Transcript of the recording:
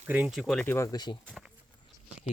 ग्रीनची quality बघा कशी. ही.